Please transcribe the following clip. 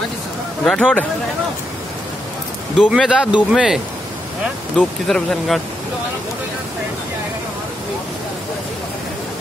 राठौड़ धूप में जा, धूप में, धूप की तरफ चल।